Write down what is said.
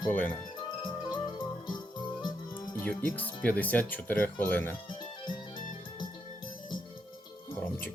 Хвилини. UX 54 хвилини. Хромчик.